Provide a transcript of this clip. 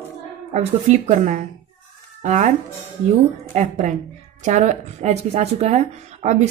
अब इसको फ्लिप करना है, R U F prime, चारों एज पीस आ चुका है। अब।